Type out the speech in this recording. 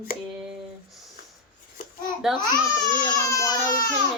કે દક્ષ ને ધ્રુવી અમાર મોડા ઉઠે.